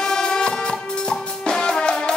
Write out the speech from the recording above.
(no speech)